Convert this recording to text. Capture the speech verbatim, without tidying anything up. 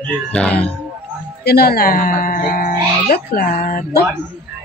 Dạ. Cho nên là rất là tức.